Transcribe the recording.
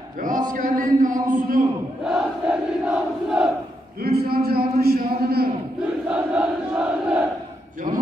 Ve askerliğin namusunu. Türk sancağının şanını.